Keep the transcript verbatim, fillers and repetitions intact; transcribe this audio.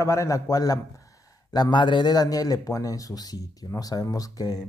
En la cual la, la madre de Daniel le pone en su sitio, ¿no? Sabemos que